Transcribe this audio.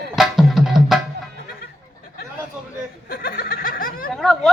என்னடா சொல்றது? எங்கடா?